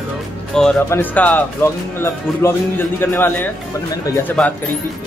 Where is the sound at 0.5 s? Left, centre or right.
Centre.